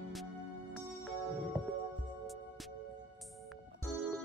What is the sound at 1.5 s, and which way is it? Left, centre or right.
Music, centre.